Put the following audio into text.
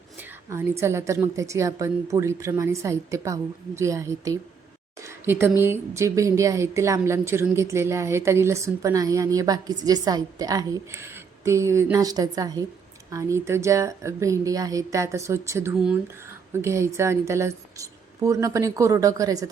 आणि चला तर मग त्याची आपण पुढीलप्रमाणे साहित्य पाहू जे आहे ते. इथं मी जे भेंडी आहे ते लांब लांब चिरून घेतलेले आहेत आणि लसूण पण आहे आणि हे बाकीचं जे साहित्य आहे ते नाश्त्याचं आहे. आणि इथं ज्या भेंडी आहेत त्या आता स्वच्छ धुवून घ्यायचं आणि त्याला पूर्णपणे कोरडं करायचं.